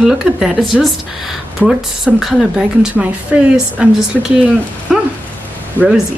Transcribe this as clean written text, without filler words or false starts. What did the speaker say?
Look at that, it's just brought some color back into my face. I'm just looking rosy.